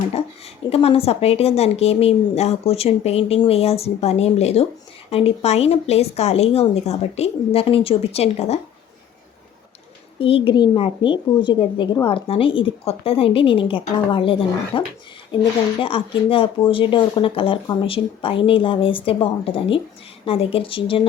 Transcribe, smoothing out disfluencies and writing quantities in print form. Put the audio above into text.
ఇంకా మనం సపరేట్గా దానికి ఏమి కూర్చొని పెయింటింగ్ వేయాల్సిన పని ఏం లేదు. అండ్ ఈ పైన ప్లేస్ ఖాళీగా ఉంది కాబట్టి ఇందాక నేను చూపించాను కదా, ఈ గ్రీన్ మ్యాట్ని పూజ గది దగ్గర వాడుతున్నాను. ఇది కొత్తదండి, నేను ఇంకెక్కడా వాడలేదన్నమాట. ఎందుకంటే ఆ కింద పూజ డోర్కున్న కలర్ కాంబినేషన్ పైన ఇలా వేస్తే బాగుంటుందని. నా దగ్గర చిన్న చిన్న.